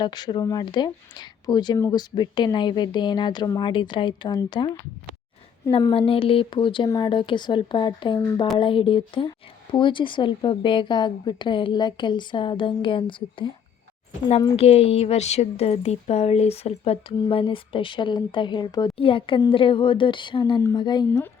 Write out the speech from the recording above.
ಶುರು ಮಾಡಿದೆ. ಪೂಜೆ ಮುಗಿಸ್ಬಿಟ್ಟೆ ನೈವೇದ್ಯ ಏನಾದರೂ ಮಾಡಿದ್ರಾಯಿತು ಅಂತ. ನಮ್ಮ ಮನೇಲಿ ಪೂಜೆ ಮಾಡೋಕ್ಕೆ ಸ್ವಲ್ಪ ಟೈಮ್ ಭಾಳ ಹಿಡಿಯುತ್ತೆ. ಪೂಜೆ ಸ್ವಲ್ಪ ಬೇಗ ಆಗಿಬಿಟ್ರೆ ಎಲ್ಲ ಕೆಲಸ ಆದಂಗೆ ಅನಿಸುತ್ತೆ. ನಮಗೆ ಈ ವರ್ಷದ ದೀಪಾವಳಿ ಸ್ವಲ್ಪ ತುಂಬಾ ಸ್ಪೆಷಲ್ ಅಂತ ಹೇಳ್ಬೋದು. ಯಾಕಂದರೆ ಹೋದ ವರ್ಷ ನನ್ನ ಮಗ ಇನ್ನೂ